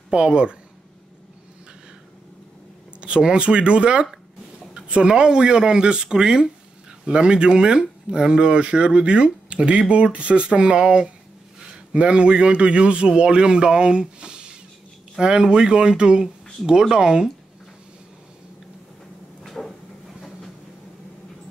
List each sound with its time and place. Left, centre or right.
0.1 s speech: right
3.0 s speech: right
19.4 s a sound: centre